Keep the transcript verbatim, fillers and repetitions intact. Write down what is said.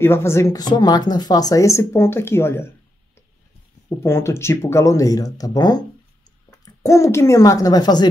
E vai fazer com que sua máquina faça esse ponto aqui, olha. O ponto tipo galoneira, tá bom? Como que minha máquina vai fazer